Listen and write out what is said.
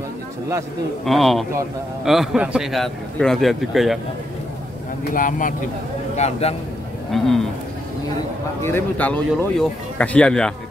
Jelas itu. Oh. Kurang sehat. Kurang sehat juga ya. Nanti lama di kandang. Kirim udah loyo-loyo. Kasihan ya.